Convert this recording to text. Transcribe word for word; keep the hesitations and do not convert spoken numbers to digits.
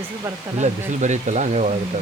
ಬಿಸಿಲು ಬರುತ್ತಲ್ಲ. ಇಲ್ಲ, ಬಿಸಿಲು ಬರೀತಲ್ಲ, ಹಂಗೆ ಒಳಗೆ.